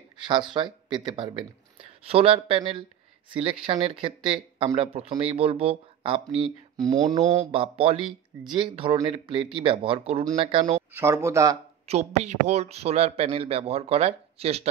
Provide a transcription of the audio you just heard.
সাশ্রয় পেতে পারবেন। সোলার প্যানেল সিলেকশানের ক্ষেত্রে আমরা প্রথমেই বলবো, আপনি মোনো বা পলি যে ধরনের প্লেটই ব্যবহার করুন না কেন, সর্বদা 24 volt solar panel ব্যবহার করার চেষ্টা।